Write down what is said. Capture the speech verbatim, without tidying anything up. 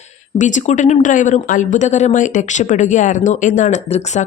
ബിജുക്കുട്ടനും ഡ്രൈവറും അത്ഭുതകരമായി രക്ഷപ്പെടുകയായിരുന്നു എന്നാണ് ദൃക്സാ.